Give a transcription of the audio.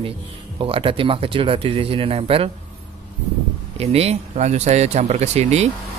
Oh, ada timah kecil tadi di sini nempel. Ini langsung saya jumper ke sini.